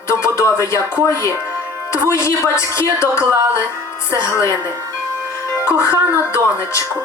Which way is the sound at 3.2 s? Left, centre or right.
Right.